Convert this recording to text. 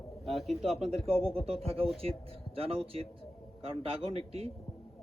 কিন্তু আপনাদেরকে অবগত থাকা উচিত, জানা উচিত, কারণ ড্রাগন একটি